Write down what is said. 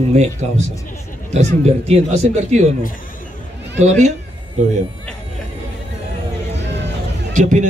Un mes, causa. Estás invirtiendo. ¿Has invertido o no? ¿Todavía? Todavía. ¿Qué opinas?